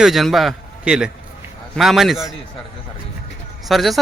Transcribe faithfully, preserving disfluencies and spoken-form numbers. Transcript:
नियोजन बा केलं मामानेच? सर्जा.